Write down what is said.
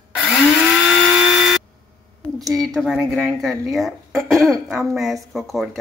जी। तो मैंने ग्राइंड कर लिया। अब मैं इसको खोल के।